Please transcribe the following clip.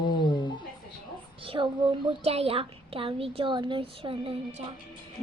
Şovumu gel ya. Gel videonun sonunda.